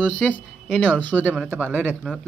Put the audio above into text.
यिनीहरू सोध्यो भने तपाईँहरूले लेख्नु।